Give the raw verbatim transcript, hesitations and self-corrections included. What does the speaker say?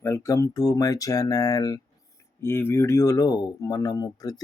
Welcome to my channel. ఈ వీడియోలో మనము ప్రతి.